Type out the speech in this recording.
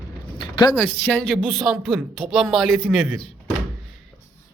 Kanka, sence bu sampın toplam maliyeti nedir?